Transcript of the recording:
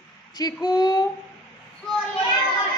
ચીકુ.